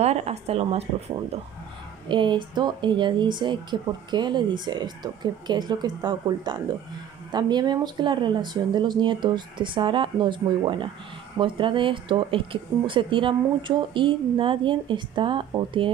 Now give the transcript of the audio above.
Hasta lo más profundo. Esto ella dice que por qué le dice esto, que qué es lo que está ocultando. También vemos que la relación de los nietos de Sara no es muy buena. Muestra de esto es que se tira mucho y nadie está o tiene.